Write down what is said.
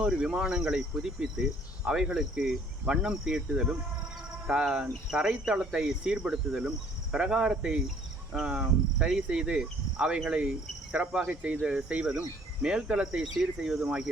விமானங்களை புதுப்பித்து அவைகளுக்கு வண்ணம் தீட்டுதலும், தரைத்தளத்தை சீர்படுத்துதலும், பிரகாரத்தை சரி செய்து அவைகளை சிறப்பாக செய்வதும், மேல்தளத்தை சீர் செய்வதும் ஆகிய.